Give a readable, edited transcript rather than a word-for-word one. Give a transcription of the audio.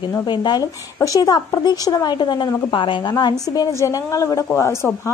അപ്പോൾ എന്തായാലും പക്ഷേ ഇത് അപ്രതീക്ഷിതമായിട്ട് തന്നെ നമുക്ക് പറയാം. കാരണം അൻസിബേനെ ജനങ്ങൾ ഇവിടെ